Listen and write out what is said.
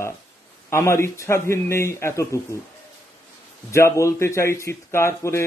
আমার ইচ্ছাধীন নেই এতটুকু। যা বলতে চাই চিৎকার করে।